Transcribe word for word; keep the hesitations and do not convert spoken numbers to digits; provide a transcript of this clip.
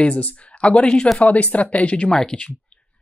Agora a gente vai falar da estratégia de marketing.